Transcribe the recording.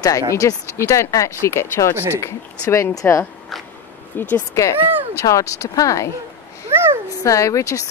Don't you don't actually get charged to enter. You just get charged to pay. So we're just